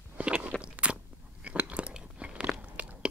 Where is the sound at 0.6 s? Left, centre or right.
Right.